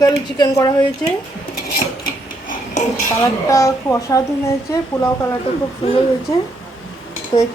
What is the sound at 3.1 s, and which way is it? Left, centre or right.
Speech, centre.